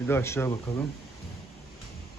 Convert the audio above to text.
Bir de aşağı bakalım.